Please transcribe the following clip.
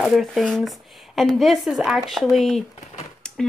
Other things. And this is actually